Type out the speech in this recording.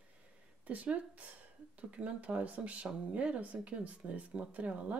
Til slutt, dokumentar som sjanger og som kunstnerisk materiale.